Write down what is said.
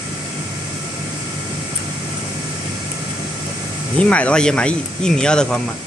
你买的话也买1.2米的宽嘛。